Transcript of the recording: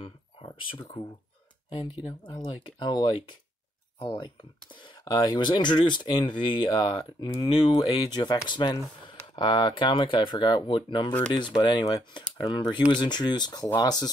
Are super cool, and you know, I like them. He was introduced in the New Age of X-Men comic. I forgot what number it is, but anyway, I remember he was introduced. Colossus.